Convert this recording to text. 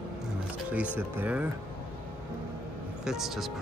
And let's place it there. It fits just